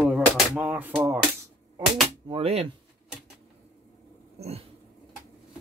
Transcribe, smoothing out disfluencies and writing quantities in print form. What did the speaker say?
More force. Oh, we're in.